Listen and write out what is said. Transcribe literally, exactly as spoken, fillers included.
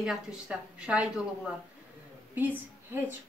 Qeyrət üstə şəhid olublar. Biz heç.